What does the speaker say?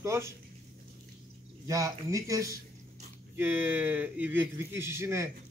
Για νίκες και οι διεκδικήσεις είναι.